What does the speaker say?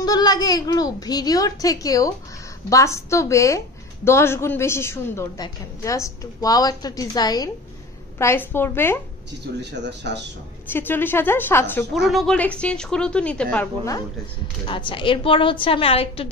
সুন্দর লাগে এগুলো, ভিডিওর থেকেও বাস্তবে 10 গুণ বেশি সুন্দর। দেখেন, জাস্ট ওয়াও একটা ডিজাইন। প্রাইস পড়বে 46,700। 46,700। পুরনো গোল্ড এক্সচেঞ্জ করেও তো নিতে পারবো না? আচ্ছা, এরপর হচ্ছে আমি আরেকটা।